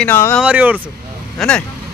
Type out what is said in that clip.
इनाम है हमारी ओर से, है ना।